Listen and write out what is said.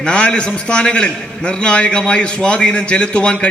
4 സംസ്ഥാനങ്ങളിൽ നിർണായകമായി സ്വാധീനം ചെലുത്തുവാൻ.